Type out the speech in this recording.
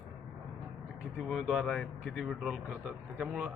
ते किती उमेदवार आहेत, किती विड्रॉल करतात, त्याच्यामुळं.